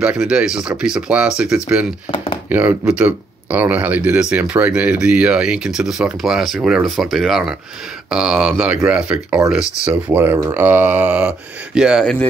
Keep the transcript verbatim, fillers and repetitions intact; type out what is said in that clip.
Back in the day, it's just like a piece of plastic that's been, you know, with the, I don't know how they did this. They impregnated the uh, ink into the fucking plastic, whatever the fuck they did. I don't know. Uh, I'm not a graphic artist, so whatever. Uh, yeah, and